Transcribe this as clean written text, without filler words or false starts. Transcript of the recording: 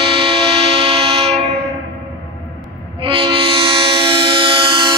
(no speech)